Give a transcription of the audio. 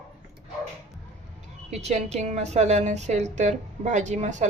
Kitchen king मसाला नसेल तर भाजी मसाला.